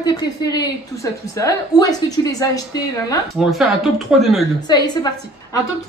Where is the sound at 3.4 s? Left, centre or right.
Centre.